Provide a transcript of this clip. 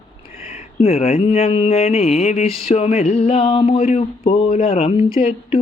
നിറഞ്ഞങ്ങനെ വിശ്വമെല്ലാം ഒരു പോലറം ചെറ്റു.